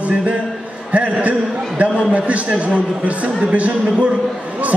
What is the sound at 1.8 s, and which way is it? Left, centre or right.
Speech, right.